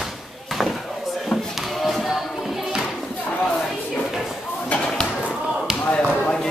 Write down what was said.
My